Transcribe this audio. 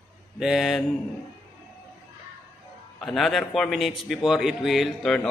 Then another 4 minutes before it will turn